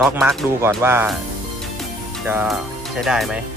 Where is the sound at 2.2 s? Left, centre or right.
Centre.